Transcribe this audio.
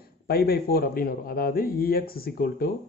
By by 4 அப்படின்னு வரும். அதாவது EX is equal to